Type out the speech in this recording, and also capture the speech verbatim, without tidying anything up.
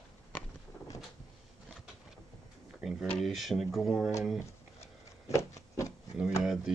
Green variation of Goran. And then we had the